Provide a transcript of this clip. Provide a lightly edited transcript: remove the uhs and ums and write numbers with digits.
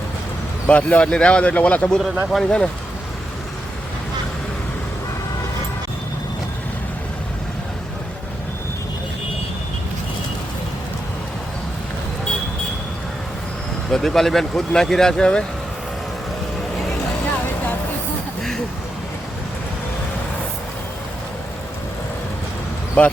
બસ લ્યો, એટલે રહેવા દો. એટલે ઓલા ચબૂતરા નાખવાની છે ને. તો દીપાલીબેન ખુદ નાખી રહ્યા છે હવે. મજા આવે છે. બસ.